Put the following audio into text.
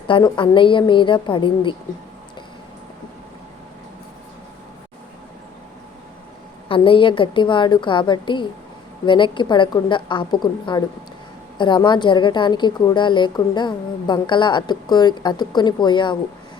తను అన్నయ్యమీద పడింది. అన్నయ్య గట్టివాడు కాబట్టి వెనక్కి పడకుండా ఆపుకున్నాడు. రమా జరగటానికి కూడా లేకుండా బంకలా అతుక్కునిపోయావు.